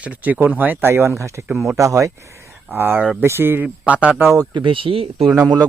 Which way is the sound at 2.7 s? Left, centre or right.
Right.